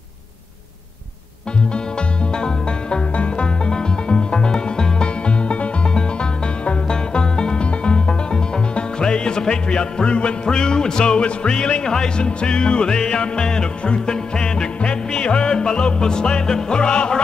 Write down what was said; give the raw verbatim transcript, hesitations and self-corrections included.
Clay is a patriot through and through, and so is Frelinghuysen too. They are men of truth and candor, can't be hurt by local slander. Hurrah, hurrah!